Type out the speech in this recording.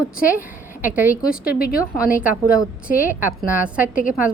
হচ্ছে একটা রিকোয়েস্টের ভিডিও। অনেক আপুরা হচ্ছে আপনার 4 থেকে 5।